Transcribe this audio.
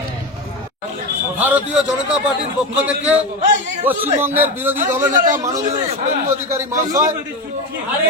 ভারতীয় জনতা পার্টির পক্ষ থেকে পশ্চিমবঙ্গের বিরোধী দলনেতা মাননীয় শুভেন্দু অধিকারী মহাশয়।